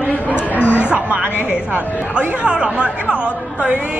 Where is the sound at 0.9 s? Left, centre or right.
Right.